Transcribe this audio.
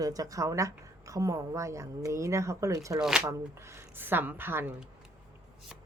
อจากเขานะ เขามองว่าอย่างนี้นะเขาก็เลยชะลอความสัมพันธ์